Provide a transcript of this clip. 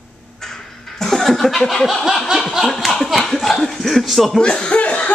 Slow motion.